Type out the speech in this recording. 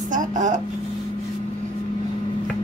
That up.